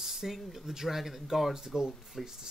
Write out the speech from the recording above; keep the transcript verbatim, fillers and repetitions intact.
Sing the dragon that guards the Golden Fleece to